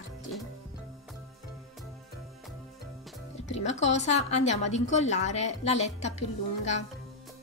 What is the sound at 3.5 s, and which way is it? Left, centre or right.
A woman's voice, left.